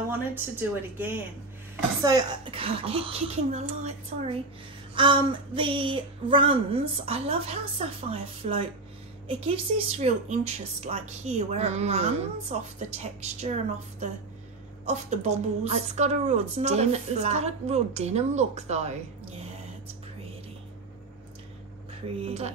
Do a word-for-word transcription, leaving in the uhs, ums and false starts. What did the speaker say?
I wanted to do it again. So I keep kicking the light, sorry. Um, the runs, I love how Sapphire Float, it gives this real interest, like here where it mm. runs off the texture and off the off the bobbles. It's got a real it's not denim, a flat, it's got a real denim look though. Yeah, it's pretty. Pretty.